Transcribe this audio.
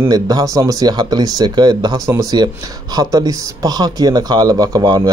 1941 1945 කියන කාල වකවානුව.